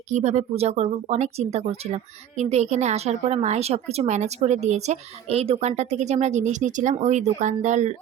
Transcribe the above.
কিভাবে পূজা করব অনেক চিন্তা করছিলাম, কিন্তু এখানে আসার পরে মাই সব কিছু ম্যানেজ করে দিয়েছে। এই দোকানটা থেকে যে আমরা জিনিস নিচ্ছিলাম, ওই দোকানদার।